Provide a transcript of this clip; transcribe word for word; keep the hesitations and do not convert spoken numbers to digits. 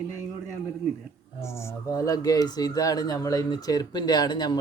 പിന്നെ ഇങ്ങോട്ട് ഞാൻ വരുന്നില്ല. ആ, അപ്പോൾ ഹലോ ഗൈസ്, ഇതാണ് നമ്മളെ ഇന്ന് ചെരുപ്പിന്റെ ആണ് നമ്മൾ.